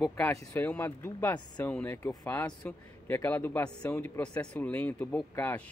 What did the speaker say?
Bokashi, isso aí é uma adubação, né, que eu faço, que é aquela adubação de processo lento, bokashi.